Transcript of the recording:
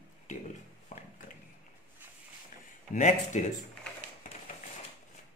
Table find कर ली। Next is